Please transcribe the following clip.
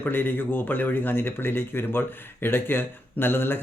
പള്ളിയിലേക്ക് കൂവപ്പള്ളി വഴി കാഞ്ഞിരപ്പള്ളിയിലേക്ക് വരുമ്പോൾ ഇടയ്ക്ക് നല്ല നല്ല